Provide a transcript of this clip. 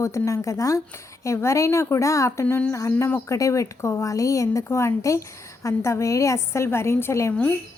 పోతున్నాం కదా, ఎవరైనా కూడా ఆఫ్టర్నూన్ అన్నం ఒక్కటే పెట్టుకోవాలి. ఎందుకు అంటే అంత వేడి అస్సలు భరించలేము.